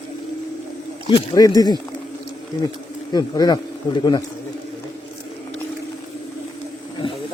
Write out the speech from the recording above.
Yun, rin din. Yun, rin na. Huli ko na.